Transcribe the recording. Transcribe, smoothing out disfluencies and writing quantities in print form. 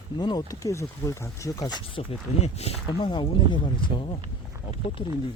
너는 어떻게 해서 그걸 다 기억할 수 있어? 그랬더니 엄마 나 우뇌 개발해서 포토리딩.